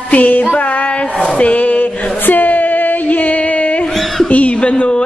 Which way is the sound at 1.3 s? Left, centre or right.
Left.